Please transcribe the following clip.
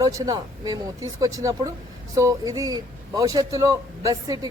ఆలోచన మేము తీసుకొచ్చినప్పుడు, సో ఇది భవిష్యత్తులో బెస్ట్ సిటీ.